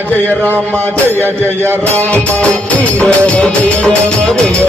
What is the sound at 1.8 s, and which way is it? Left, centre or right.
Music, left.